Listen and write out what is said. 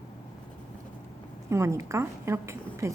이거니까 이렇게 곱해.